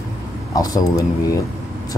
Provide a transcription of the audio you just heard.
Also, when we